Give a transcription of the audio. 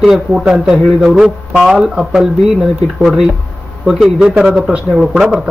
ಕೂಟ ಅಂತ ಹೇಳಿದವರು ಪಾಲ್ ಅಪಲ್ಬಿ, ನೆನಪಿಟ್ಕೊಡ್ರಿ. ಓಕೆ, ಇದೇ ತರಹದ ಪ್ರಶ್ನೆಗಳು ಕೂಡ ಬರ್ತವೆ.